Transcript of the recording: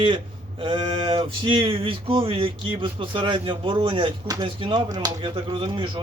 Всі військові, які безпосередньо боронять Куп'янський напрямок, я так розумію, що